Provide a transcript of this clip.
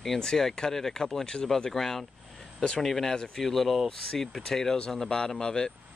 You can see I cut it a couple inches above the ground. This one even has a few little seed potatoes on the bottom of it.